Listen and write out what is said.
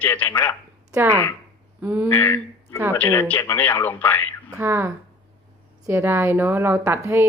7เห็นไหมล่ะ จ้า อืม ค่ะ งวดที่แล้ว ปู่ 7มันก็ยังลงไป ค่ะ เสียดายเนาะเราตัดให้